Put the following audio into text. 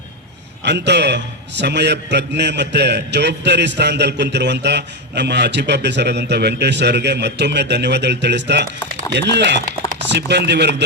ಅಂತ ಸಮಯ ಪ್ರಜ್ಞೆ ಮತ್ತೆ ಜವಾಬ್ದಾರಿ ಸ್ಥಾನದಲ್ಲಿ ಕುಂತಿರುವಂತ ನಮ್ಮ ಚೀಫ್ ಆಫೀಸರ್ ಆದಂತ ವೆಂಕಟೇಶ್ ಸರ್ಗೆ ಮತ್ತೊಮ್ಮೆ ಧನ್ಯವಾದಗಳು ತಿಳಿಸ್ತಾ, ಎಲ್ಲ ಸಿಬ್ಬಂದಿ ವರ್ಗದ.